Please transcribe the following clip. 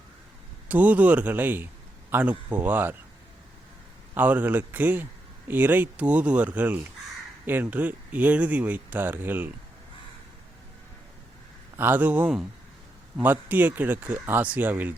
தூதுவர்களை அனுப்புவார். அவர்களுக்கு இறை தூதுவர்கள் என்று எழுதி வைத்தார்கள். அதுவும் மத்திய கிழக்கு ஆசியாவில்.